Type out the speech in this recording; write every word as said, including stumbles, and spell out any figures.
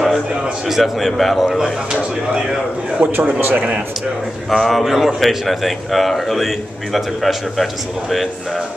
Uh, it was definitely a battle early. What turned in the second half? Uh, we were more patient, I think. Uh, early, we let the pressure affect us a little bit, and uh,